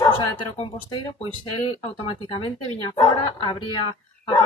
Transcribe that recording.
Excusa de ter o composteiro, pois el automáticamente viña fora, abría a.